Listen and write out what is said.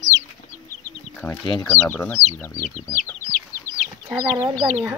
کھمے چینج کرنا برو نا چیزاں بھی اپنی۔ زیادہ ریٹ کا نہیں۔